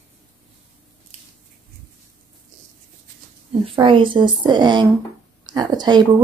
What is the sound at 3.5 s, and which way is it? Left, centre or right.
Speech, centre.